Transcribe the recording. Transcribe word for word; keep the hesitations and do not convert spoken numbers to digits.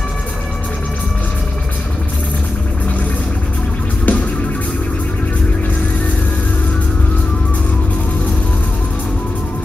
(no speech)